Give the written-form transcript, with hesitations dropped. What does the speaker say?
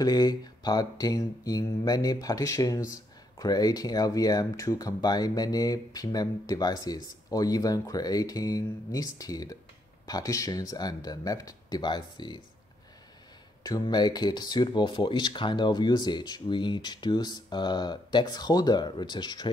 Parting in many partitions, creating LVM to combine many PMEM devices, or even creating nested partitions and mapped devices. To make it suitable for each kind of usage, we introduce a DEX holder